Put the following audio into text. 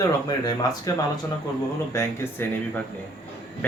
রহমানির রহিম। আজকে আমি আলোচনা করব হলো ব্যাংকের শ্রেণী বিভাগ নিয়ে।